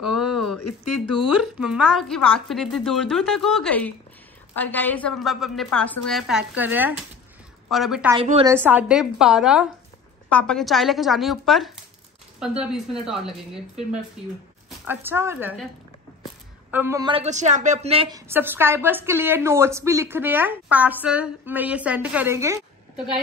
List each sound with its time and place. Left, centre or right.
0.0 s a sound: centre
0.6 s speech: left
1.1 s a woman's voice: centre
8.2 s a woman's voice: centre
16.7 s a woman's voice: centre